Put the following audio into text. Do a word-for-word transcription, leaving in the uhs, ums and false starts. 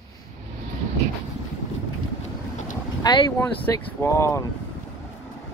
A one six one.